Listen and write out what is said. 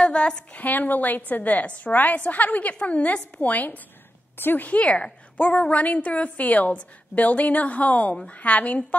Of us can relate to this, right? So how do we get from this point to here, where we're running through a field, building a home, having fun?